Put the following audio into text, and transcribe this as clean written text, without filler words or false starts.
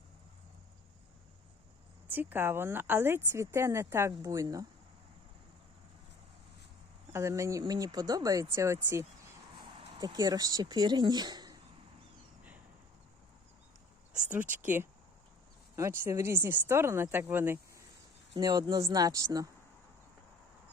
Цікаво, але цвіте не так буйно. Але мені подобаються оці такі розчепірені стручки. Бачите, в різні сторони так вони неоднозначно.